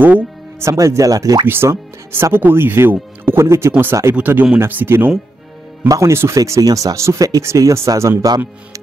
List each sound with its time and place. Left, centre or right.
0.0 s music: right
0.7 s speech: right
1.5 s speech: right
5.9 s speech: right